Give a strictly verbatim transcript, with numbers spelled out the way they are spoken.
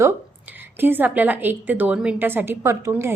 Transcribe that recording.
खीस आपल्याला एक ते दोन मिनिटासाठी परतून घ्यायची.